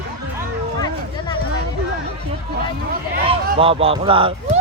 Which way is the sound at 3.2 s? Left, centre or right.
Centre.